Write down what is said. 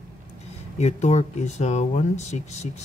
Your torque is 166.